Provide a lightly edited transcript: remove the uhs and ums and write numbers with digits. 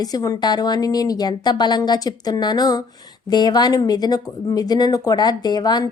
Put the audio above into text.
కలిసి ఉంటారు అని నేను ఎంత బలంగా చెప్తున్నానో దేవాను మిథునను కూడా దేవాన్.